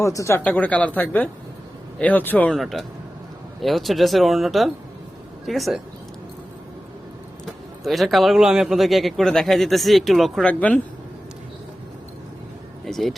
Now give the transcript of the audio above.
হচ্ছে চারটা করে কালার থাকবে। এ হচ্ছে ওড়নাটা, এ হচ্ছে ড্রেসের ওড়নাটা, ঠিক আছে? তো এটার কালারগুলো আমি আপনাদেরকে এক এক করে দেখাই দিতেছি, একটু লক্ষ্য রাখবেন। এই যে।